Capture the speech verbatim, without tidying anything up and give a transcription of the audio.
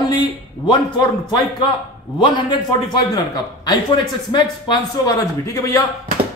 Only one four five का one hundred forty five दिनार का iPhone x x max पांच सौ बारह जीबी, ठीक है भैया।